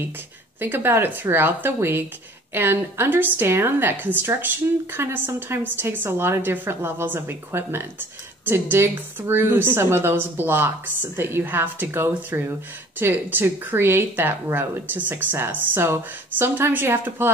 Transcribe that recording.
Think about it throughout the week and understand that construction kind of sometimes takes a lot of different levels of equipment to dig through some of those blocks that you have to go through to create that road to success. So sometimes you have to pull